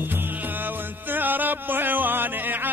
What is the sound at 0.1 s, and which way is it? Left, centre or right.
Music, right.